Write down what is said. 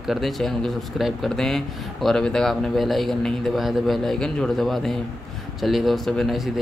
कर दें, चैनल को सब्सक्राइब कर दें और अभी तक आपने बेल आइकन नहीं दबाया तो बेल आइकन जरूर दबा दें। चलिए दोस्तों, बिना इसी।